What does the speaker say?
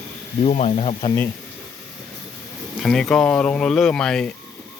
บิวใหม่นะครับคันนี้ คันนี้ก็ลง roller ใหม่